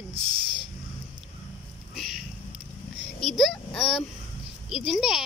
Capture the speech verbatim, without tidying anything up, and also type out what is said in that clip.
ഇത് ഇതിന്റെ.